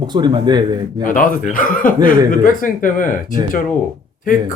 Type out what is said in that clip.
목소리만, 네, 그냥. 아, 나와도 돼요? 네. 근데 백스윙 때문에 진짜로 테이크.